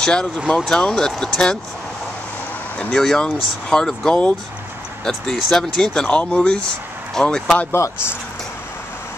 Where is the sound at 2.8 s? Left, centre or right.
Centre.